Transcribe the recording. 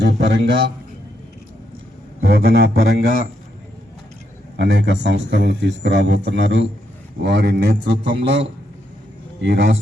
పరంగా, బోధనా పరంగా అనేక సంస్కరణలు తీసుకురాబోతున్నారు. వారి నేతృత్వంలో ఈ రాష్ట్ర.